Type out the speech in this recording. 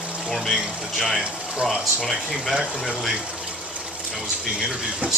Forming the giant cross. When I came back from Italy, I was being interviewed by